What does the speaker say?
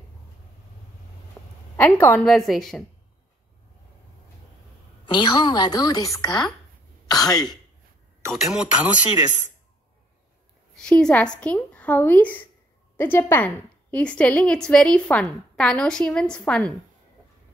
And conversation. 日本はどうですか？はい、とても楽しいです。 She's asking, how is the Japan? He's telling it's very fun. Tanoshi means fun.